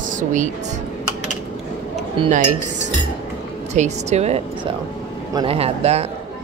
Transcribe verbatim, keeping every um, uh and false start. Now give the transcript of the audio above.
Sweet, nice taste to it. So when I had that.